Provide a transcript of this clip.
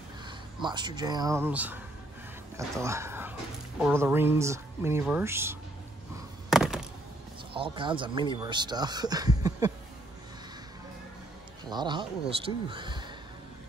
Monster Jams. Got the Lord of the Rings Miniverse. It's all kinds of Miniverse stuff. A lot of Hot Wheels too.